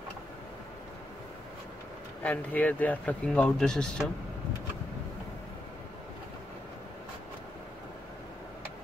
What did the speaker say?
And here they are plugging out the system.